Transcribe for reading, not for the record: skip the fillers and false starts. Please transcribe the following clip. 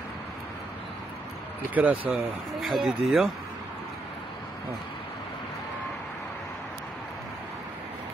الكراسة الحديدية.